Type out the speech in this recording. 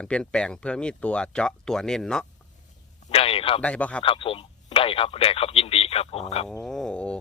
เปลี่ยนแปลงเพื่อมีตัวเจาะตัวเน้นเนาะ ได้ครับ ได้บ่ครับ ครับผมได้ครับได้ครับยินดีครับผมครับ โอ้โอ